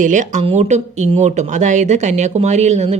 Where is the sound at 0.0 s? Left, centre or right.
Right.